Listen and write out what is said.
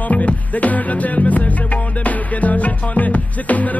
The girl that tell me say she want the milk and she honey. She come to the